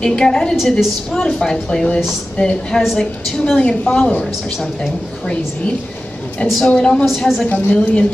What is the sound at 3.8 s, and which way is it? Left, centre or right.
A woman's voice, centre.